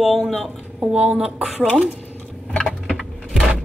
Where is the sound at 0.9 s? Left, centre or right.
Right.